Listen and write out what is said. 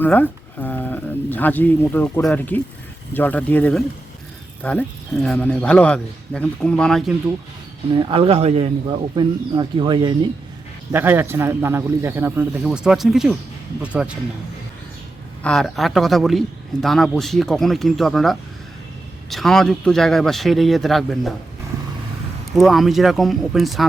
আপনারা ঝাঁঝি মতো করে আর কি জলটা দিয়ে দেবেন, তাহলে মানে ভালোভাবে দেখেন কোনো দানায় কিন্তু মানে আলগা হয়ে যায়নি বা ওপেন আর কি হয়ে যায়নি, দেখা যাচ্ছে না দানাগুলি। দেখেন আপনারা দেখে বুঝতে পারছেন কিছু? বুঝতে পারছেন না। আর আরেকটা কথা বলি, দানা বসিয়ে কখনোই কিন্তু আপনারা ছাওয়াযুক্ত জায়গায় বা শেড এরিয়াতে রাখবেন না। পুরো আমি যেরকম ওপেন।